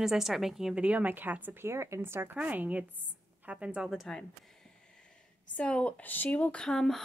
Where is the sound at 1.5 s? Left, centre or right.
Right.